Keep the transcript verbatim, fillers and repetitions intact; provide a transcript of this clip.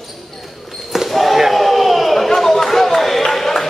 Bien.